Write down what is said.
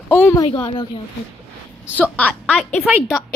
Oh my god, okay. So if I die.